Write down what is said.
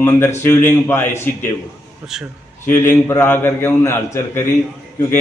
मंदिर शिवलिंग पर आए सीधे वो। अच्छा। शिवलिंग पर आकर के उन्हें हलचल करी, क्योंकि।